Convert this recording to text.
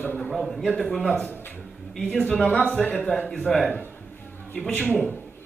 Правда? Нет такой нации. Единственная нация — это Израиль. И почему?